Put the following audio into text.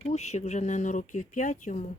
Кущик вже, мабуть, років 5 йому.